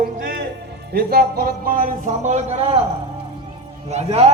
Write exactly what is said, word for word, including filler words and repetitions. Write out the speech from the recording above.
तुमची, याचा परतपणाने सांभाळ करा राजा.